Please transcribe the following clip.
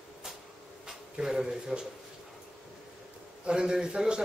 Que me renderice los árboles. Al renderizar los